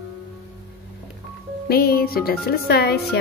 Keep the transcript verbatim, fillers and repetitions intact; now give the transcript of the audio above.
Nih, sudah selesai. Siap.